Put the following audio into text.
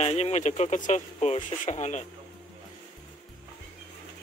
Nhưng mà cho có sắp bộ sơ sơ lợ.